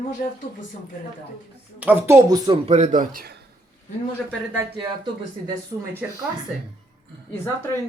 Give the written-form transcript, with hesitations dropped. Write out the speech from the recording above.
Може автобусом передати. Автобусом передати. Він може передати автобус іде з Суми Черкаси, і завтра він.